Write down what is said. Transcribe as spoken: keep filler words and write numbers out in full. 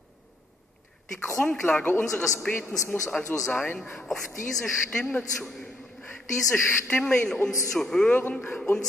Die Grundlage unseres Betens muss also sein, auf diese Stimme zu hören, diese Stimme in uns zu hören und